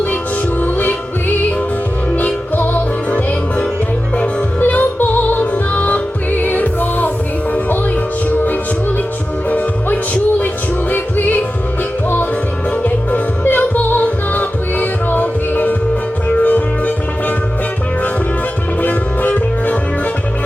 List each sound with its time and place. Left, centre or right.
0.6 s music: left
2.1 s music: left
4.6 s music: left
9.5 s music: left
12.7 s music: left
18.8 s music: left